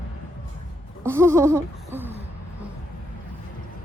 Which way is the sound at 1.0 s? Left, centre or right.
Centre.